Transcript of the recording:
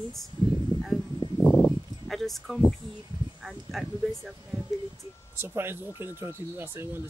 And I just compete and at the best of my ability. Surprised though, 2013 last time I won.